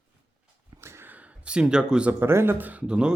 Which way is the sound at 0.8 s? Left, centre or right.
Right.